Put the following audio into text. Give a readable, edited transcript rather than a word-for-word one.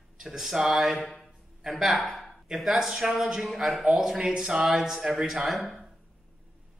To the side and back. If that's challenging, I'd alternate sides every time.